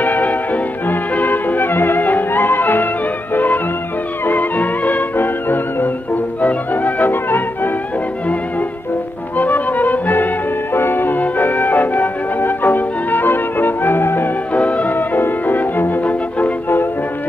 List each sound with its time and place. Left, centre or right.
0.0 s music: left
9.4 s music: left
14.5 s music: left